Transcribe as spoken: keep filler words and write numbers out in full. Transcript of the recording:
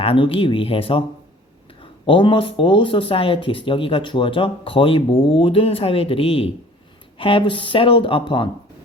나누기 위해서. Almost all societies, 여기가 주어죠. 거의 모든 사회들이 have settled upon.